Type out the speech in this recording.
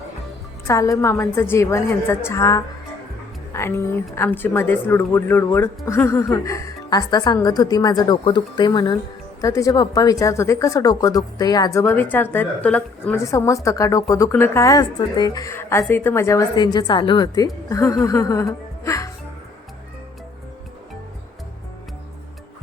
चालू आहे मामांचं जेवण, ह्यांचा चहा आणि आमची मध्येच लुडबुड लुडबुड. आस्था सांगत होती माझं डोकं दुखतंय म्हणून, तर तिचे पप्पा विचारत होते कसं डोकं दुखतंय. आजोबा विचारतायत तुला म्हणजे समजतं का डोकं दुखणं काय असतं ते. असं इथं मजा मस्ती यांची चालू होती.